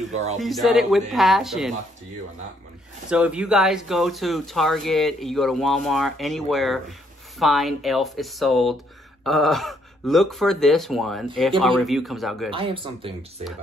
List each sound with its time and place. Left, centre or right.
0.1 s speech: right
0.4 s speech: centre
3.1 s speech: centre
12.4 s speech: centre